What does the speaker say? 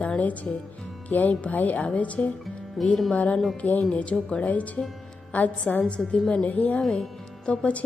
તાણે છે. ક્યાંય ભાઈ આવે છે? વીર મારાનો ક્યાંય નેજો કળાય છે? આજ સાંજ સુધીમાં નહીં આવે તો પછી.